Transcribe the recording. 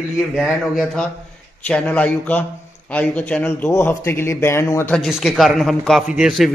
लिए बैन हो गया था चैनल आयु का। आयु का चैनल 2 हफ्ते के लिए बैन हुआ था, जिसके कारण हम काफ़ी देर से।